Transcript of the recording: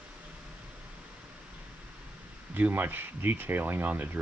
Do much detailing on the